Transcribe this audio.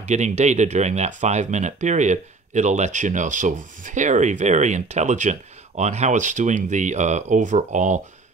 Getting data during that 5-minute period, it'll let you know. So very, very intelligent on how it's doing the overall